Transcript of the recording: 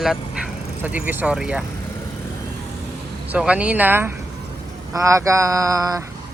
Sa Divisoria. So kanina, ang aga.